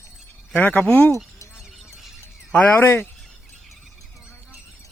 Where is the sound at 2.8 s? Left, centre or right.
Left.